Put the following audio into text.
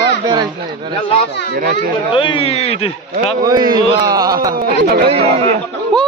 Oi,